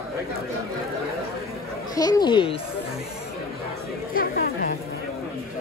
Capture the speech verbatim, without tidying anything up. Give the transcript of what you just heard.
Henhus.